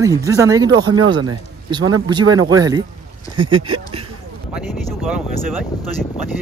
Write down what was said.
হিন্দীটো জানে কিন্তু অসমীয়াও জানে, কিছুমানে বুজি পাই নকয় খালি। পানীখিনি গৰম হৈ আছে ভাই, তই পানীখিনি।